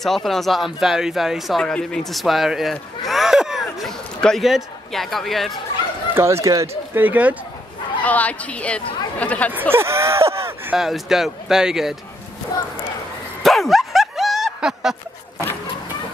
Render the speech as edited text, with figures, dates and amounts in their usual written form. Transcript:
Top, and I was like, I'm very, very sorry, I didn't mean to swear at you. Got you good? Yeah, got me good. Got us good. Got you good? Oh, I cheated. That was dope. Very good. Boom!